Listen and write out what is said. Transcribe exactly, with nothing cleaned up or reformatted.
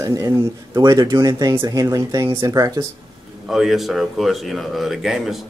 In, in the way they're doing things and handling things in practice? Oh, yes, sir, of course. You know, uh, the game is